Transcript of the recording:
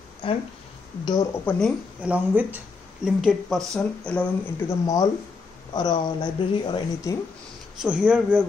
And door opening along with limited person allowing into the mall or a library or anything. So here we are.